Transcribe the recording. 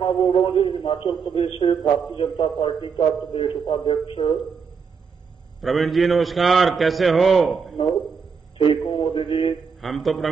बोल रहा हूँ जी, हिमाचल प्रदेश से भारतीय जनता पार्टी का प्रदेश उपाध्यक्ष। प्रवीण जी नमस्कार, कैसे हो? ठीक हूँ मोदी जी। हम तो।